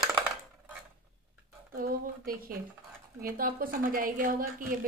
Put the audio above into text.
तो देखिए ये तो आपको समझ आ ही गया होगा कि ये।